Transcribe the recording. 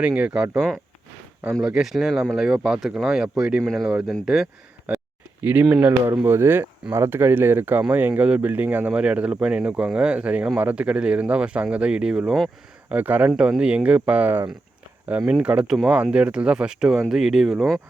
இங்கே காட்டும். நம்ம லொக்கேஷன்லேயே நம்ம லைவாக பார்த்துக்கலாம் எப்போ இடி மின்னல் வருதுன்ட்டு. இடி மின்னல் வரும்போது மரத்துக்கடியில் இருக்காமல் எங்கேயாவது ஒரு பில்டிங் அந்த மாதிரி இடத்துல போய் நின்றுக்கோங்க, சரிங்களா? மரத்துக்கடியில் இருந்தால் ஃபஸ்ட்டு அங்கே தான் இடி விழும். கரண்ட்டை வந்து எங்கே மின் கடத்துமோ அந்த இடத்துல தான் ஃபஸ்ட்டு வந்து இடி விழும்.